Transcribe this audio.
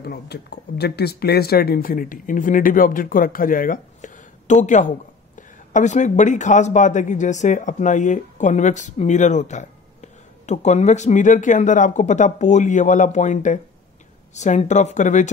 Object को, object is placed at infinity, infinity पे object को रखा जाएगा तो क्या होगा। अब इसमें एक बड़ी खास बात है कि जैसे अपना ये कॉन्वेक्स मिरर होता है, तो कॉन्वेक्स मिरर के अंदर आपको पता पोल ये वाला पॉइंट है, centre of curvature.